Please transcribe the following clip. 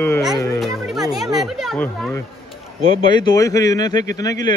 वो भाई दो ही खरीदने थे, कितने की ले?